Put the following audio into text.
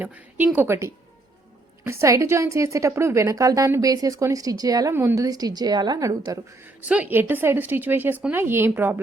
ఇంకొకటి, side joints వేసేటప్పుడు వెనకాల దాన్ని బేస్ చేసుకొని స్టిచ్ చేయాలా, ముందుది స్టిచ్ చేయాలా అని అడుగుతారు. సో ఎటు సైడ్ స్టిచ్ వేసేసుకున్నా ఏం ప్రాబ్లం.